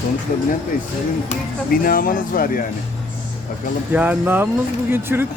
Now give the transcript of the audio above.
Sonuçta Bülent Bey, sizin bir namınız var yani. Bakalım. Yani namımız bugün çürük.